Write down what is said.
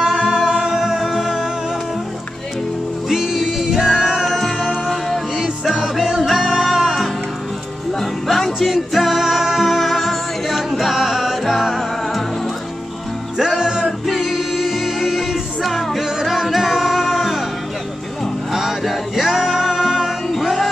Dia Isabella, lambang cinta yang lara, terpisah kerana adat yang.